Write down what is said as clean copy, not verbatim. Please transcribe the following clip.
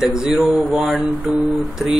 तक 0 1 2 3।